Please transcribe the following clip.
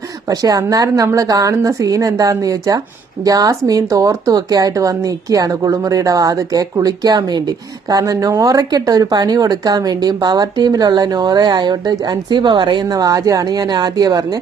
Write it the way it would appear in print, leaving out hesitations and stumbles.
പക്ഷെ അന്നേരം നമ്മൾ കാണുന്ന സീൻ എന്താണെന്ന് ചോദിച്ചാൽ ജാസ്മിൻ തോർത്തുമൊക്കെ ആയിട്ട് വന്ന് നിൽക്കുകയാണ് കുളിമുറിയുടെ വാതുക്കെ കുളിക്കാൻ വേണ്ടി. കാരണം നോറയ്ക്കിട്ടൊരു പണി കൊടുക്കാൻ വേണ്ടിയും പവർ ടീമിലുള്ള നോറ ആയോണ്ട് അൻസീബ പറയുന്ന വാചകമാണ് ഞാൻ ആദ്യം പറഞ്ഞ്.